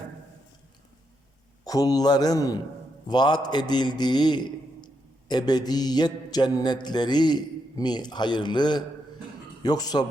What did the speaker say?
Kulların vaat edildiği ebediyet cennetleri mi hayırlı, yoksa